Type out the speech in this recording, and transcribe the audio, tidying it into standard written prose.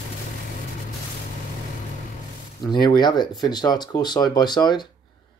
And here we have it, the finished article side by side.